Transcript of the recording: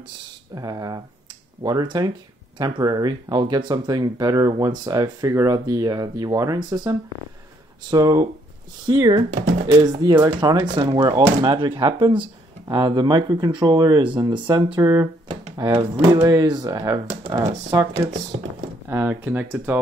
Water tank, temporary. I'll get something better once I've figured out the watering system. So here is the electronics and where all the magic happens. The microcontroller is in the center. I have relays, I have sockets connected to all.